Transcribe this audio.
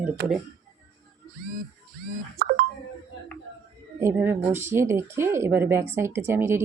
উপরে। এইভাবে বসিয়ে রেখে এবারে ব্যাক সাইডটা যে আমি রেডি।